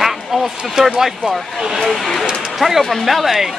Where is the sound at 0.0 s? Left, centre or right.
Centre.